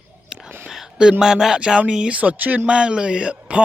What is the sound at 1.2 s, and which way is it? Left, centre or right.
A man's voice, centre.